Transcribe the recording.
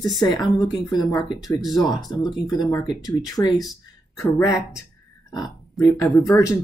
To say I'm looking for the market to exhaust. I'm looking for the market to retrace, correct, a reversion.